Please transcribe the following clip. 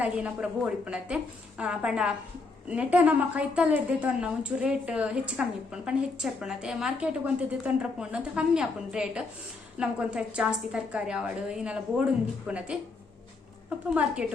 ಏನ ಪೂರ ಬೋರ್ಡ್ ಇಪ್ಪುನತೆ. ಪಂಡ ನೆಟ ನಮ್ಮ ಕೈತಲ್ ದೆತೊನ್ನ ಒಂಚೂರು ರೇಟ್ ಹೆಚ್ಚು ಕಮ್ಮಿ ಇಪ್ಪುಂಡು, ಪಂಡ ಹೆಚ್ಚು ಇಪ್ಪುನತೆ. ಮಾರ್ಕೆಟ್ ಒಂತೆ ದೆತೊಂಡ್ರ ಪೋಂಡು ಅಂತ ಕಮ್ಮಿ ಆಪುಂಡು ರೇಟ್. ನಮ್ಗೊಂತ ಜಾಸ್ತಿ ತರಕಾರಿ ಆವಡು ಏನೆಲ್ಲ ಬೋರ್ಡ್ ಇಪ್ಪುನತೆ. ಅಪ್ಪ ಮಾರ್ಕೆಟ್.